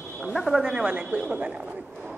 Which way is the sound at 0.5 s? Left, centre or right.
Centre.